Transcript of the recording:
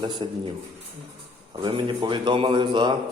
10 днів. А ви мені повідомили за.